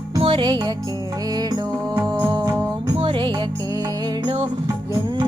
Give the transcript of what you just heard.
ಮೊರೆಯ ಕೇಳೋ ಮೊರೆಯ ಕೇಳೋ.